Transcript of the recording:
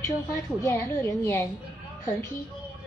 春花吐艳乐迎年。横批。